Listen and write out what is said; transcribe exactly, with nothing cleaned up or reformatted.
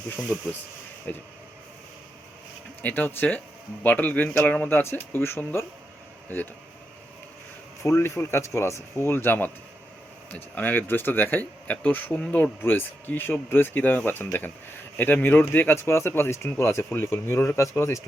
কি সুন্দর ড্রেস। এই যে এটা হচ্ছে বটল গ্রিন কালারের মধ্যে আছে, খুবই সুন্দর। এই যেটা ফুললি ফুল কাজ করা আছে ফুল জামাতে। এই যে আমি আগে ড্রেসটা দেখাই, এত সুন্দর ড্রেস, কী সব ড্রেস কী দামে পাচ্ছেন দেখেন। এটা মিরর দিয়ে কাজ করা আছে, প্লাস স্টোন করা আছে, ফুললি ফুল মিররের কাজ করা আছে।